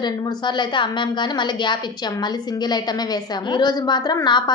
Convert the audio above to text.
2-3 సార్లు అయితే అమ్మాం, కానీ మళ్ళీ గ్యాప్ ఇచ్చాము, మళ్ళీ సింగిల్ ఐటమే వేసాము. ఈ రోజు మాత్రం నా.